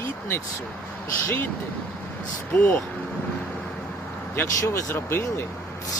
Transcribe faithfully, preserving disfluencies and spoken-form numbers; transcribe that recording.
Обітницю жити з Богом. Якщо ви зробили.